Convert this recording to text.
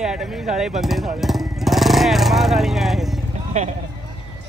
ایٹمی سالے بندے سالے، ایٹماں سالیاں ایہہ۔